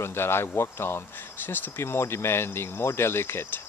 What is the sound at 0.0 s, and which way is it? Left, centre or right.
Speech, left.